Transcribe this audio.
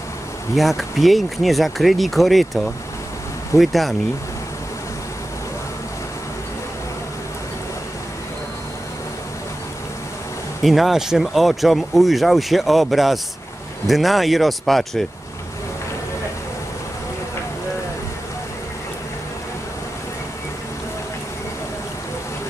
Jak pięknie zakryli koryto płytami. I naszym oczom ujrzał się obraz dna i rozpaczy.